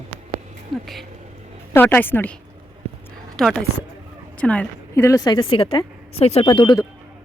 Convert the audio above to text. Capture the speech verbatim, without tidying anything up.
Okay, tortoise ನೋಡಿ, tortoise ಚೆನ್ನಾಗಿದೆ. ಇದರಲ್ಲೂ ಸೈಜಸ್ ಸಿಗುತ್ತೆ. ಸೊ ಇದು ಸ್ವಲ್ಪ ದೊಡ್ಡದು.